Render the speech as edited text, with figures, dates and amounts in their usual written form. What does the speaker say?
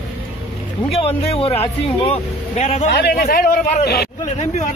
இங்க வந்து ஒரு அசிங்கமோ வேற ஏதோ உங்களை நம்பி.